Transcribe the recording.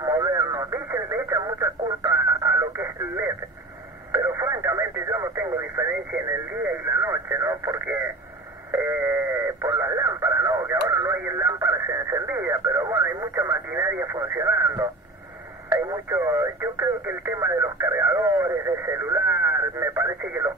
Modernos. Dicen, le echan mucha culpa a lo que es LED, pero francamente yo no tengo diferencia en el día y la noche, ¿no? Porque por las lámparas, ¿no? Porque ahora no hay lámparas encendidas, pero bueno, hay mucha maquinaria funcionando. Hay mucho, yo creo que el tema de los cargadores de celular, me parece que los